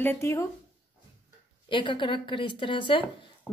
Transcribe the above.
लेती हूँ, एक एक रख कर इस तरह से।